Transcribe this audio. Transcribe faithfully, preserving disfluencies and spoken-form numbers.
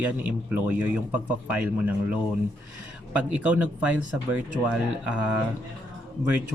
Yan ni employer yung pagpa-file mo ng loan. Pag ikaw nag-file sa virtual uh, virtual.